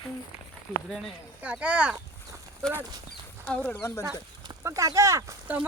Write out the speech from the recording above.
સુધરે નહીં. કાકા, આવું રડવાનું બંધ કર. પણ કાકા.